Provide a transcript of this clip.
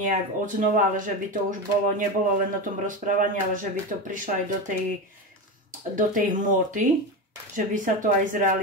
Nejak odznova, ale že by to už bolo, nebolo len o tom rozprávaní, ale že by to prišlo aj do tej hmoty, že by sa to aj zrealizovalo.